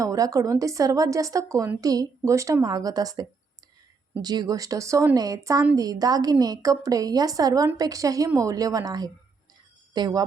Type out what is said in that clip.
नवऱ्याकडून ती सर्वात जास्त कोणती गोष्ट मागत असते, जी गोष्ट सोने, चांदी, दागिने, कपडे या सर्वांपेक्षाही मौल्यवान आहे. तेव्हा.